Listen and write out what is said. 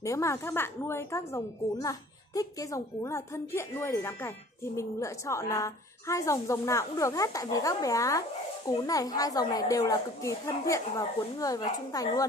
Nếu mà các bạn nuôi các dòng cún là thích cái dòng cún là thân thiện nuôi để làm cảnh thì mình lựa chọn là hai dòng, dòng nào cũng được hết, tại vì các bé cún này, hai dòng này đều là cực kỳ thân thiện và cuốn người và trung thành luôn.